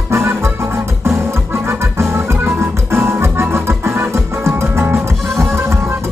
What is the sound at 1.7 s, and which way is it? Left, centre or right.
Organ, right.